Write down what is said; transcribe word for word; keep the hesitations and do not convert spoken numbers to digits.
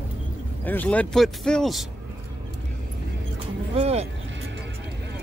There's Leadfoot Phil's Corvette.